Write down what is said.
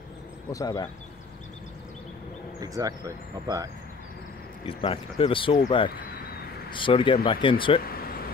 What's that about? Exactly, my back. He's back. A bit of a sore back. Slowly getting back into it.